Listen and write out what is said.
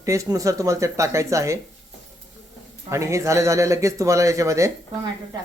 टेस्टनुसार तुम्हाला त्यात टाकायचं आहे. आणि हे झाल्या झाल्या लगेच तुम्हाला याच्यामध्ये टोमॅटो.